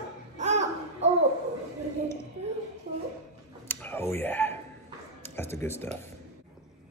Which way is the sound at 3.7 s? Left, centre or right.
Centre.